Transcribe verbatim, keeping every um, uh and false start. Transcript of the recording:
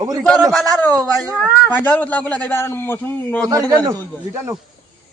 করো বালারো ভাই, পাঁচ হাজার লাগু লাগাইবা আর মৌসুম। Return return.